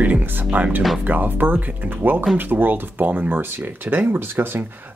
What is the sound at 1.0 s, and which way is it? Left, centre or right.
Speech, right.